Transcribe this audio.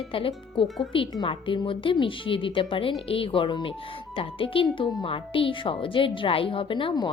তাহলে কোকোপিট মাটির মধ্যে মিশিয়ে দিতে পারেন এই গরমে, তাতে কিন্তু মাটি সহজে ড্রাই হবে না।